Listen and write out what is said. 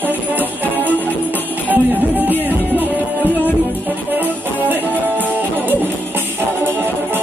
Put your hands in the air. Come on, everybody. Hey.